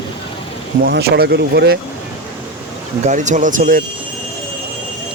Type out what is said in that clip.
মহাসড়কের উপরে গাড়ি চলাচলের।